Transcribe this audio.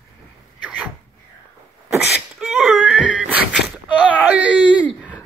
Ai!